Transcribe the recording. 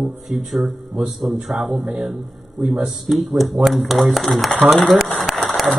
future Muslim travel ban. We must speak with one voice in Congress.